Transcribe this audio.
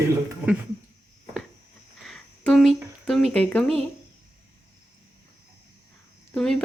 तुम्ही काही कमी आहे? तुम्ही.